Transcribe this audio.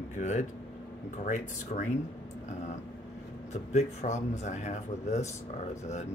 Good, great screen. The big problems I have with this are the